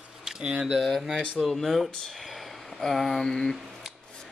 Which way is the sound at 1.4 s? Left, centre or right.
Centre.